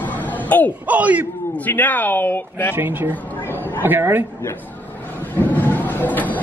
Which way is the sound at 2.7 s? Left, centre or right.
Right.